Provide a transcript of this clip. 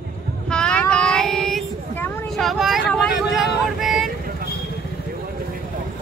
Hi guys, কেমন সবাই খুব এনজয় করবেন।